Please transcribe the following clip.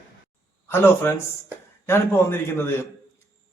hello friends, ഞാനിപ്പോൾ വന്നിരിക്കുന്നത്